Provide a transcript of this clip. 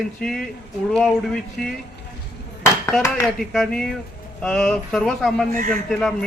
त्यांची उडवाउडवीची उत्तरं या ठिकाणी सर्वसामान्य जनतेला.